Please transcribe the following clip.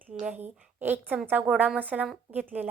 आहे. 1 चमचा गोडा मसाला घेतलेला.